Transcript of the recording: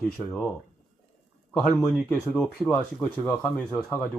계셔요. 그 할머니께서도 필요하신 거 제가 가면서 사가지고.